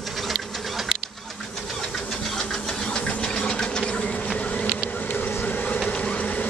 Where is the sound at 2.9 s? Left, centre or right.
Centre.